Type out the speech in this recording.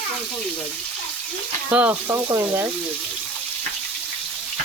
হ্যাঁ, কম কমই ভাই।